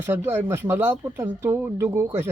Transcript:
Ay mas malapot ang dugo kaysa.